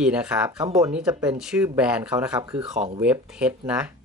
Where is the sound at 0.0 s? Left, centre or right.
Centre.